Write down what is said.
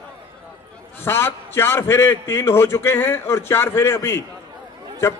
7 4 फेरे 3 हो चुके हैं और 4 फेरे अभी जब।